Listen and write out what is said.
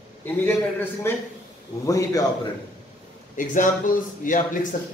Immediate addressing में वहीं पे ऑपरेंड। एग्जाम्पल्स ये आप लिख सकते।